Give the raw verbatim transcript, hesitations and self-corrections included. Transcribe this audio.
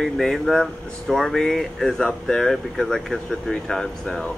Name them. Stormy is up there because I kissed her three times now.